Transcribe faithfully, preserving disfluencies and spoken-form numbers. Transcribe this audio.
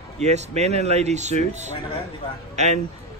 Yes, men and ladies suits. And.